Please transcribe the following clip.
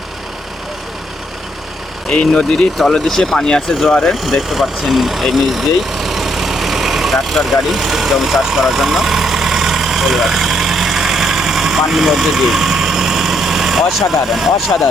এই নদীরই তলদেশে পানি আছে জোয়ারের, দেখতে পাচ্ছেন এই নিচ দিয়েই ট্রাক্টর গাড়ি জমি চাষ করার জন্য চলে যাচ্ছে পানির মধ্যে দিয়ে। অসাধারণ, অসাধারণ।